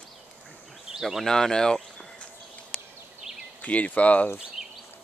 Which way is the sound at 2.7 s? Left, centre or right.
Left.